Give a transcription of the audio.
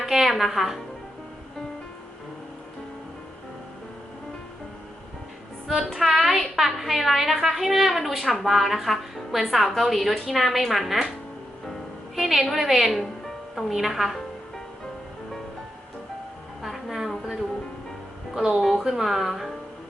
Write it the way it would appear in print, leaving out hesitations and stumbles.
แก้มนะคะ สุดท้ายปัดไฮไลท์นะคะ ให้หน้ามันดูฉ่ำวาวนะคะ เหมือนสาวเกาหลีโดยที่หน้าไม่มันนะ ให้เน้นบริเวณตรงนี้นะคะ หน้ามันก็จะดู glow ขึ้นมา